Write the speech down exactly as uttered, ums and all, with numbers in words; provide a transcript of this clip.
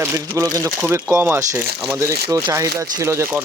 ফ্যাব্রিক্সগুলো কিন্তু খুবই কম আসে। আমাদের একটু চাহিদা ছিল যে।